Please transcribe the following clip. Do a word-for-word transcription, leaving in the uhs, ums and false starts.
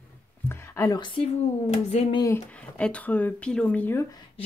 Alors, si vous aimez être pile au milieu,